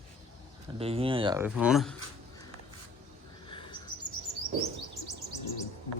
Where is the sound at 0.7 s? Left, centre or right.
Centre.